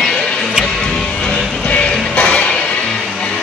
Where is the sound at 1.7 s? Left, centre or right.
Left.